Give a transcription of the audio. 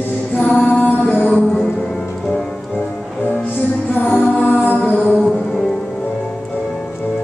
Chicago, Chicago.